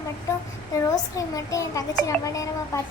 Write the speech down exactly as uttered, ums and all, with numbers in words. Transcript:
மட்டும் இந்த rose cream மட்டும் என் தங்கச்சி ரொம்ப நேரமாக பார்த்து.